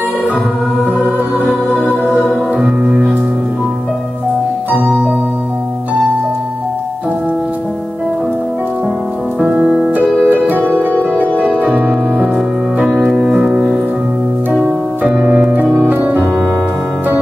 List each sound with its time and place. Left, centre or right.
1.7 s music: centre
4.6 s music: right
9.4 s music: centre
10.2 s harp: right
11.6 s music: right
13.0 s music: centre
15.2 s keyboard: right
15.5 s piano: right
15.9 s keyboard: right